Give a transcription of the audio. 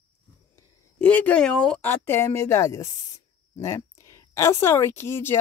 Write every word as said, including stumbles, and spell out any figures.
E ganhou até medalhas, né? Essa orquídea,